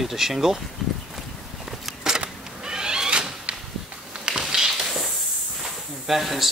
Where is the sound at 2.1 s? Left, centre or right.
Centre.